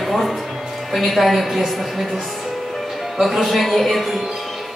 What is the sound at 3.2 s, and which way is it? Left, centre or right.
A man's voice, centre.